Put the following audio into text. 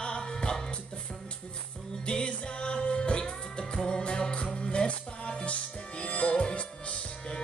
Up to the front with full desire. Wait for the call now, come, let's fire. Be steady, boys, be steady.